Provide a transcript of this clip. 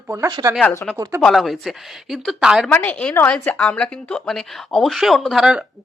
উপন্যাস, সেটা নিয়ে আলোচনা করতে বলা হয়েছে। কিন্তু তার মানে এ নয় যে আমরা কিন্তু মানে অবশ্যই অন্য ধারার।